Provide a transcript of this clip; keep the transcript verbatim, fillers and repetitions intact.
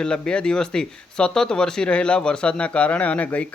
છેલ્લા બે દિવસથી સતત વરસી રહેલા વરસાદના કારણે અને ગઈ.